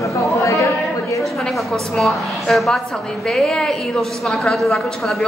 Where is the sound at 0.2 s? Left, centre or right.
Left.